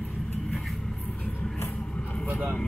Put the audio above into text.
Burada.